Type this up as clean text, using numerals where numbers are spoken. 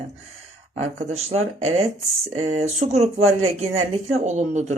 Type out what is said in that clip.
Arkadaşlar evet, su gruplarıyla genellikle olumludur.